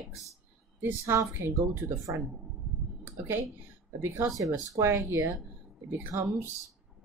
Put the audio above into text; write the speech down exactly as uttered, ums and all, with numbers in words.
This half can go to the front, okay? But because you have a square here, it becomes